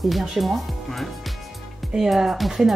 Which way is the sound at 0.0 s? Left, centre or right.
Centre.